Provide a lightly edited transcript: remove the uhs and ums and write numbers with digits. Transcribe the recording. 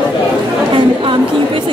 And can you briefly